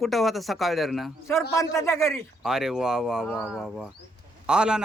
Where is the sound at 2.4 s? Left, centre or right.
Centre.